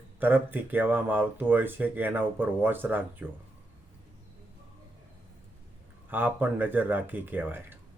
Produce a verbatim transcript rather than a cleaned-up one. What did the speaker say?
તરફથી કહેવામાં આવતું હોય છે કે એના ઉપર વોચ રાખજો. આ પણ નજર રાખી કહેવાય.